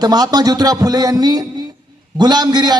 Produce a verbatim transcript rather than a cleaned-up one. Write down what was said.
तर महात्मा ज्योतिराव फुले यांनी गुलामगिरी.